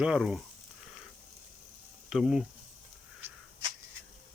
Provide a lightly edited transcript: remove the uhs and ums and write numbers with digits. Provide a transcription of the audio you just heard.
Жару. Тому.